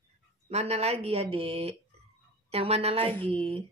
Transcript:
Mana lagi ya, Dek? Yang mana lagi?